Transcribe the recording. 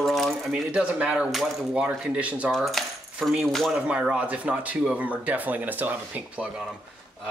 Wrong. I mean, it doesn't matter what the water conditions are. For me, one of my rods, if not two of them, are definitely gonna still have a pink plug on them.